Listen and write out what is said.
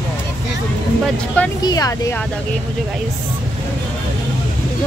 बचपन की यादें याद आ गई मुझे गाइस।